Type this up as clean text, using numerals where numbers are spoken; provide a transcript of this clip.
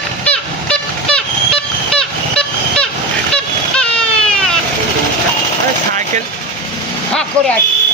Cycle ফাঁক করে আছে।